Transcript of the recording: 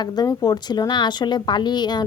একদমই পড়ছিল না। আসলে বালি।